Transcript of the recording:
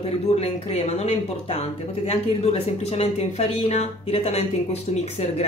Per ridurle in crema non è importante, potete anche ridurle semplicemente in farina direttamente in questo mixer grande.